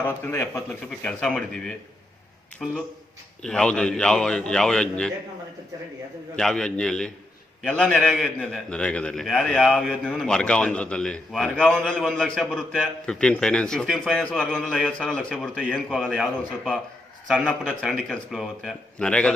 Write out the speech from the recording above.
60ರಿಂದ 70 ಲಕ್ಷ ರೂಪಾಯಿ ಕೆಲಸ ಮಾಡಿದ್ದೀವಿ ಫುಲ್ಲು. ಯಾವುದು, ಯಾವ ಯಾವ ಯೋಜನೆ, ಯಾವ ಯೋಜನೆಯಲ್ಲಿ? ಎಲ್ಲ ನೆರೆ ಯೋಜನೆ. ನರೇಗಾದಲ್ಲಿ. ಬೇರೆ ಯಾವ ಯೋಜನೆ. ವರ್ಗ ಒಂದರಲ್ಲಿ? ವರ್ಗಾವಣೆಯಲ್ಲಿ 1 ಲಕ್ಷ ಬರುತ್ತೆ. 15 ಫೈನಾನ್ಸ್. 15 ಫೈನಾನ್ಸ್ ವರ್ಗಾವಣೆಯಲ್ಲಿ 50,000 ಲಕ್ಷ ಬರುತ್ತೆ. ಏನಕ್ಕೂ ಆಗಲ್ಲ. ಯಾವುದೋ ಒಂದು ಸ್ವಲ್ಪ ಸಣ್ಣ ಪುಟ್ಟ ಚರಂಡಿ ಕೆಲಸಗಳು ಹೋಗುತ್ತೆ. ನರೇಗಾದಲ್ಲಿ.